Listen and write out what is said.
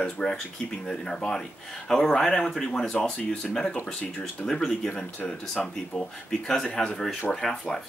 We're actually keeping that in our body. However, iodine-131 is also used in medical procedures, deliberately given to some people because it has a very short half-life.